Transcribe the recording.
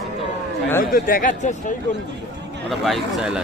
হ্যাঁ? দেখাচ্ছে সেই গরু। ওরা বাইক চাইলা।